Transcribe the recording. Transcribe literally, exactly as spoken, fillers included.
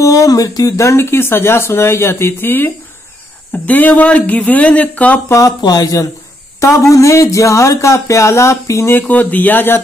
को मृत्युदंड की सजा सुनाई जाती थी, they were given a cup of poison, तब उन्हें जहर का प्याला पीने को दिया जाता।